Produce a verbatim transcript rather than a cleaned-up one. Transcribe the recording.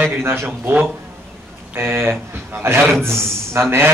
Na Jambô, é, na Nerds. Na